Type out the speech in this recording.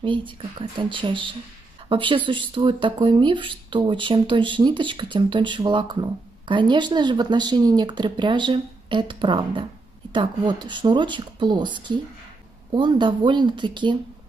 Видите, какая тончайшая. Вообще существует такой миф, что чем тоньше ниточка, тем тоньше волокно. Конечно же, в отношении некоторой пряжи это правда. Итак, вот шнурочек плоский. Он довольно-таки